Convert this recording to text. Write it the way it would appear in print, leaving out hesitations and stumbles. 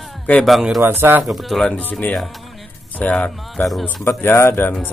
Oke, Bang Irwansyah, kebetulan di sini ya saya baru sempat ya, dan